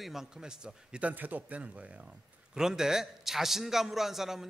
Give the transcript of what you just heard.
이만큼 했어. 일단 태도 없다는 거예요. 그런데 자신감으로 한 사람은.